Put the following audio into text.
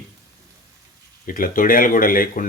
ఇట్లా తొడియాలు కూడా లేకుండా.